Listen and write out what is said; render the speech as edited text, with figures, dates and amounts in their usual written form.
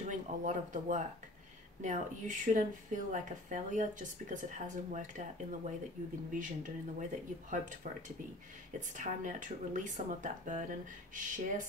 Doing a lot of the work. Now, you shouldn't feel like a failure just because it hasn't worked out in the way that you've envisioned and in the way that you've hoped for it to be. It's time now to release some of that burden, share